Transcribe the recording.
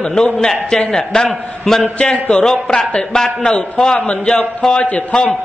មនុស្សអ្នកចេះអ្នកដឹង មិនចេះគោរពប្រតិបត្តិនៅធម៌ មិនយកធម៌ជាធំ។